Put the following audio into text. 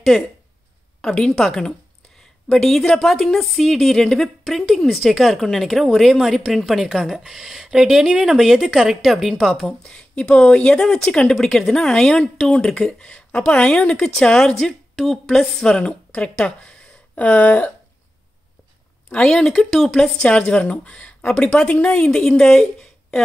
அப்படின்னு பார்க்கணும். பட் இதில் பார்த்தீங்கன்னா சிடி ரெண்டுமே பிரிண்டிங் மிஸ்டேக்காக இருக்கும்னு நினைக்கிறேன். ஒரே மாதிரி பிரிண்ட் பண்ணியிருக்காங்க. ரைட், எனிவே நம்ம எது கரெக்டு அப்படின்னு பார்ப்போம். இப்போது எதை வச்சு கண்டுபிடிக்கிறதுனா அயான் 2ன்னு இருக்குது. அப்போ அயானுக்கு சார்ஜு 2+ வரணும், கரெக்டாக? அயானுக்கு 2+ சார்ஜ் வரணும். அப்படி பார்த்தீங்கன்னா இந்த